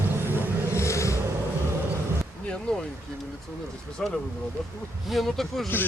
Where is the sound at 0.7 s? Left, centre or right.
Left.